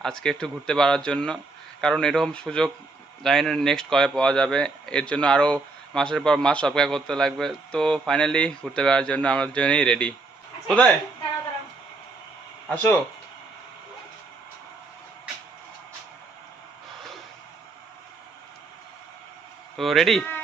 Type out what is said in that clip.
আজকে একটু ঘুরতে পারার জন্য, কারণ এরকম সুযোগ জানি না নেক্সট কবে পাওয়া যাবে। এর জন্য আরও মাসের পর মাস অপেক্ষা করতে লাগবে। তো ফাইনালি ঘুরতে পারার জন্য আমরা দুজনেই রেডি। কোথায় আসো? তো রেডি?